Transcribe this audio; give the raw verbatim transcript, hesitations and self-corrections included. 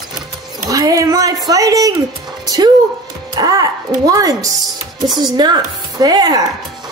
Why am I fighting two at once? This is not fair.